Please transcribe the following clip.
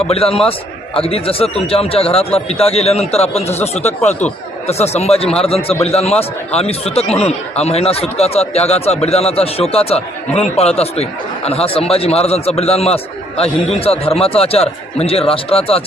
बलिदान मास अगदी जसं तुमच्या आमच्या घरातला पिता गेल्यानंतर आपण जसं सुतक पाळतो, तसं संभाजी महाराजांचं बलिदान मास हा आम्ही सुतक म्हणून हा महिना सुतकाचा, त्यागाचा, बलिदानाचा, शोकाचा म्हणून पाळत असतोय. आणि हा संभाजी महाराजांचा बलिदान मास हा हिंदूंचा धर्माचा आचार म्हणजे राष्ट्राचा आचार.